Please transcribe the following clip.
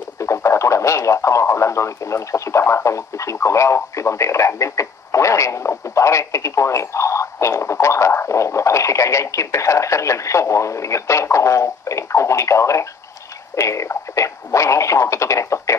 De temperatura media, estamos hablando de que no necesita más de 25 grados, que donde realmente pueden ocupar este tipo de cosas. Me parece que ahí hay que empezar a hacerle el foco. Y ustedes como comunicadores, es buenísimo que toquen estos temas.